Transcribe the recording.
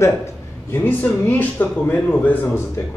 That, ja nisam ništa pomenuo vezano za te.